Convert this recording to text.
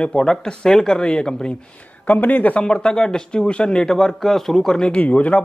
Product cell कर रही है कंपनी। कंपनी दिसंबर तक डिस्ट्रीब्यूशन नेटवर्क शुरू करने की योजना।